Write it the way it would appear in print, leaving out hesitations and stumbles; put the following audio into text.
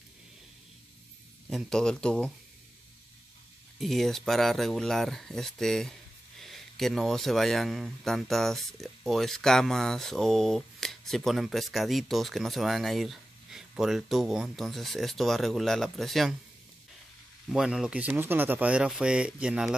en todo el tubo, y es para regular que no se vayan tantas o escamas, o si ponen pescaditos que no se vayan a ir por el tubo. Entonces esto va a regular la presión. Bueno, lo que hicimos con la tapadera fue llenarla.